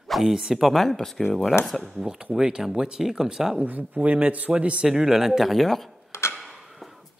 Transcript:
Et c'est pas mal parce que voilà, vous vous retrouvez avec un boîtier comme ça où vous pouvez mettre soit des cellules à l'intérieur,